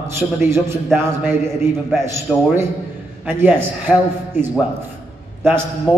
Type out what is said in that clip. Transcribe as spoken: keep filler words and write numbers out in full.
Some of these ups and downs made it an even better story. And yes, health is wealth. That's more.